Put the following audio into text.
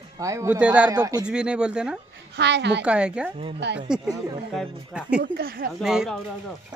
गुत्तेदार तो कुछ भी नहीं बोलते ना? हाय. मुक्का है क्या? नहीं.